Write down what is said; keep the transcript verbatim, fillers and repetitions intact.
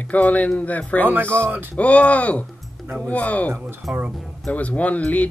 Call in their friends. Oh my god! Whoa! That was, Whoa! That was horrible. There was one lead.